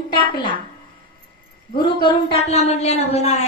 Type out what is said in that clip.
टाकला. गुरु करून टाकला म्हटल्यानं होणार आहे.